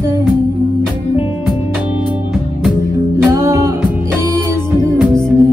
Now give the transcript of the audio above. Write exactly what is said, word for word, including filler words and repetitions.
Love is losing.